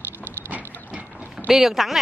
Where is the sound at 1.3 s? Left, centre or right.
Centre.